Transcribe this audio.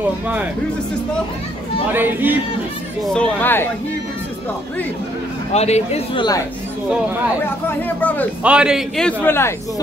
So am I. Who's the sister? Are they Hebrews? So am I. A Hebrew sister. Read. Are they Israelites? So am I. Wait, I can't hear, brothers. Are they Israelites?